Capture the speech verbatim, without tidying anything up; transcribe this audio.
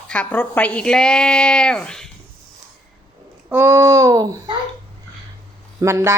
ขับรถไปอีกแล้ว โอ้ มันได้